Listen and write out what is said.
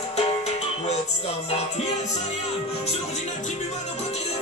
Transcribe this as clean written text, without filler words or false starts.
Ouais, c'est à moi. Yes, I am. C'est l'original Tribuman aux côtés de.